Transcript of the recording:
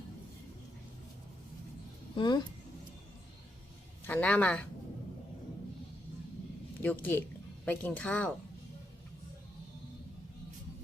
หืม หันหน้ามา ยูกิ ไปกินข้าว